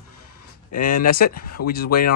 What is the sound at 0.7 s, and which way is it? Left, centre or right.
Speech, left.